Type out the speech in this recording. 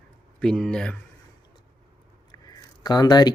പിന്നെ കാന്താരി.